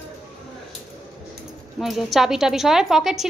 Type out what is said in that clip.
ওই যে চাবি টাবি সবাই পকেট ছিল।